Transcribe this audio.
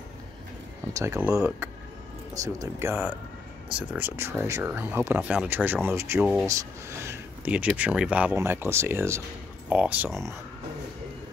I'll take a look. See what they've got. See if there's a treasure. I'm hoping I found a treasure on those jewels. The Egyptian Revival necklace is awesome.